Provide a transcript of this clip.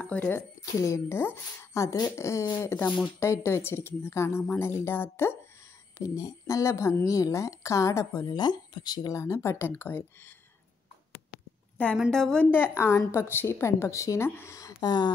ഒരു കിളിയുണ്ട്. അത് ഇതാ മുട്ടയിട്ട് വെച്ചിരിക്കുന്നത് കാണാം മണലിന്റെ അകത്ത്. പിന്നെ നല്ല ഭംഗിയുള്ള കാട പോലുള്ള പക്ഷികളാണ് button coil. Diamond ഡോവിന്റെ ആൺപക്ഷി പെൺപക്ഷീനെ.